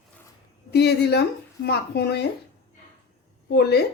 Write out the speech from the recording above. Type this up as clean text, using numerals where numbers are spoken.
দিয়ে দিলাম মাখনের পোলে।